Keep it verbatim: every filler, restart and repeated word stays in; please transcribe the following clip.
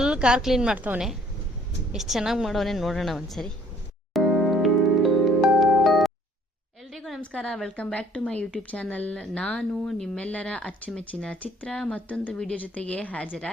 Full car clean ಮಾಡ್ತವನೆ, ಎಷ್ಟು ಚೆನ್ನಾಗಿ ಮಾಡೋನೆ ನೋಡೋಣ ಒಂದ್ಸರಿ. ಎಲ್ರಿಗೂ ನಮಸ್ಕಾರ, welcome back to my YouTube channel. ನಾನು ನಿಮ್ಮೆಲ್ಲರ ಅಚ್ಚುಮೆಚ್ಚಿನ ಚಿತ್ರ ಮತ್ತೊಂದು ವಿಡಿಯೋ ಜೊತೆಗೆ ಹಾಜರ.